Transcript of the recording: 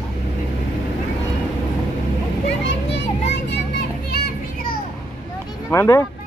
¿Mande?